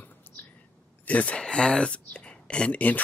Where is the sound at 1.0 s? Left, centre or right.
Left.